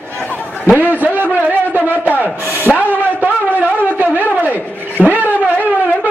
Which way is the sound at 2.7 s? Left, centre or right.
Left.